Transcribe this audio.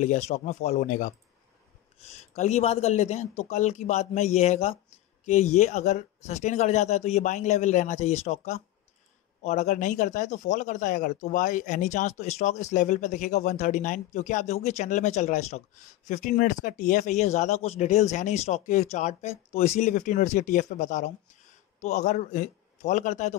गया स्टॉक में फॉल होने का। कल की बात कर लेते हैं, तो कल की बात में ये हैगा कि ये अगर सस्टेन कर जाता है तो ये बाइंग लेवल रहना चाहिए स्टॉक का, और अगर नहीं करता है तो फॉल करता है अगर तो by any chance तो स्टॉक इस लेवल पे दिखेगा 139, क्योंकि आप देखोगे चैनल में चल रहा है स्टॉक। 15 मिनट्स का टीएफ है, ये ज़्यादा कुछ डिटेल्स है नहीं स्टॉक के चार्ट पे, तो इसीलिए 15 मिनट्स के टीएफ पे बता रहा हूँ। तो अगर फॉल करता है तो।